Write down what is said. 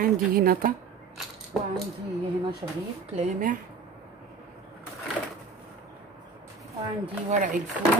عندي هنا وعندي هنا شريط لامع، وعندي ورق الفوم.